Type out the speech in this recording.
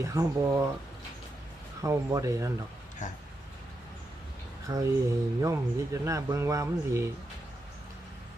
เฮาบ่ได้นั่นดอก ครับ ใครโยมพิจารณาเบิ่งว่ามันสิ